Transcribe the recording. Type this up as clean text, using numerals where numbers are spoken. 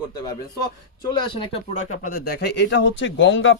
করতে পারবেন। সো চলে আসেন একটা প্রোডাক্ট আপনাদের দেখাই। এটা হচ্ছে গঙ্গা।